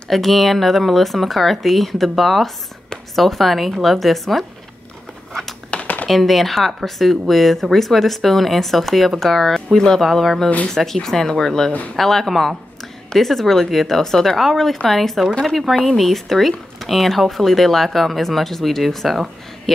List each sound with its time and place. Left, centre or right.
0.1 s speech: centre
5.7 s computer keyboard: left
6.0 s speech: centre
9.8 s speech: centre
10.1 s speech: centre